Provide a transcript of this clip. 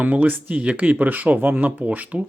Листі, який прийшов вам на пошту.